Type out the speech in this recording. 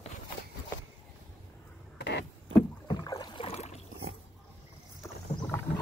(no speech)